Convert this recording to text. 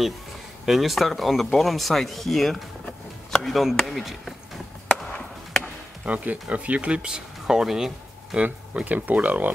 And you start on the bottom side here so you don't damage it. Okay, a few clips holding it, and we can pull that one.